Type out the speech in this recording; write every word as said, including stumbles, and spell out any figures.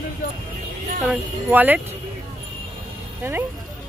Wallet নেই।